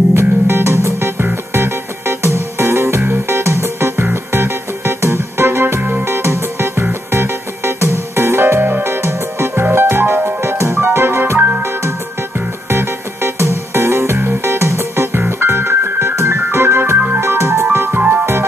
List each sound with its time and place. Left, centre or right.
0.1 s music: right
5.8 s music: right
6.0 s music: right
11.3 s music: right
12.4 s music: right
17.7 s music: right